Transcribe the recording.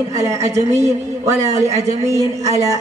അലാ അജമിയ്യിൻ വലാ ലിഅജമിയ്യിൻ അലാ.